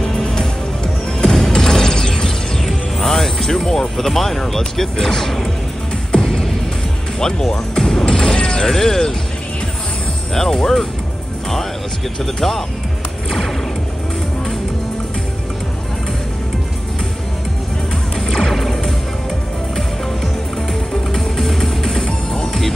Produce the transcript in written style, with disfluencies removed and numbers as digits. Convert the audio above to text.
All right, two more for the minor. Let's get this. One more. There it is. That'll work. All right, let's get to the top. Keep